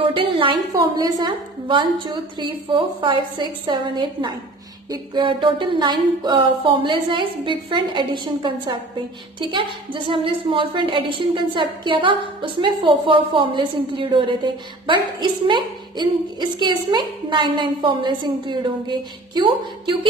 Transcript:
Total 9 formulas हैं, 1 2 3 4 5 6 7 8 9। Total 9 formulas हैं इस big friend addition concept पे, ठीक है। जैसे हमने small friend addition concept किया था उसमें 4 4 फॉर्मूलेज इंक्लूड हो रहे थे, बट इसमें इस केस में 9 9 फॉर्मूलेज इंक्लूड होंगे। क्यों? क्योंकि